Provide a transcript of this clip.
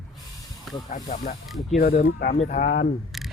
ก็ขากลับละเมื่อกี้เราเดินตามไม่ทัน